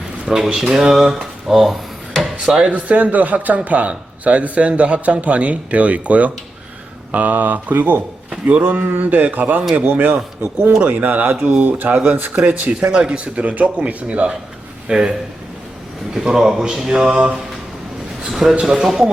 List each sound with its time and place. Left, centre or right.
0.3 s speech: centre
2.6 s speech: right
8.4 s speech: right
9.0 s speech: right
10.8 s speech: right
11.0 s speech: right
12.3 s speech: right
14.8 s speech: centre
16.1 s speech: centre
18.3 s speech: centre